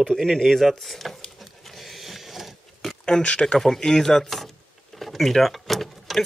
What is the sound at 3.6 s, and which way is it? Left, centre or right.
Speech, centre.